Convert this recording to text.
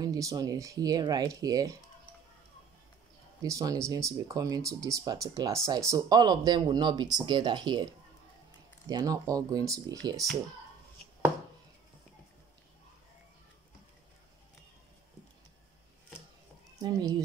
When this one is here, right here, this one is going to be coming to this particular side. So all of them will not be together here. They are not all going to be here. So let me use